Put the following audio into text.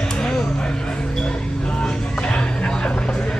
No.